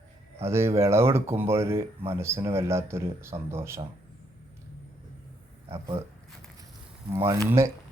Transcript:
അത് വിളവെടുക്കുമ്പോഴൊരു മനസ്സിന് വല്ലാത്തൊരു സന്തോഷമാണ്. അപ്പോൾ മണ്ണ്.